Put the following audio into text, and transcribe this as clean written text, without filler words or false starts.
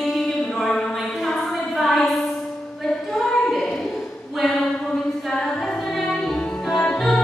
Ignoring all my counsel and advice. But darling, when a woman's got a husband and he's got